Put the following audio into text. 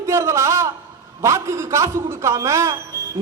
தேர்தலா வாக்குக்கு காசு கொடுக்காம.